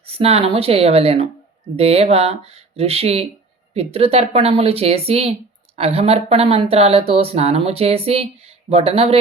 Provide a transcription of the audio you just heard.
స్నానము చేయవలెను. దేవ, ఋషి, పితృతర్పణములు చేసి అఘమర్పణ మంత్రాలతో స్నానము చేసి బొటన.